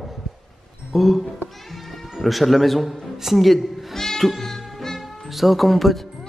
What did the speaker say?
Oh, le chat de la maison, Singed. Tout. Ça va comme mon pote?